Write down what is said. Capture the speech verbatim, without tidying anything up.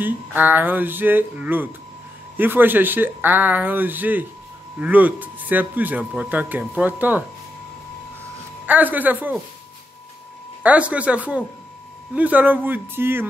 À arranger l'autre. Il faut chercher à arranger l'autre. C'est plus important qu'important. Est-ce que c'est faux? Est-ce que c'est faux? Nous allons vous dire.